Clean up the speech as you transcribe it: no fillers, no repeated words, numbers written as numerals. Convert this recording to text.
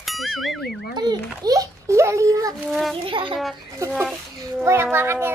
Di sini 5. Ih, iya 5. Banyak banget ya.